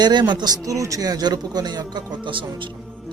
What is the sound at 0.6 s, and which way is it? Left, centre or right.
Speech, right.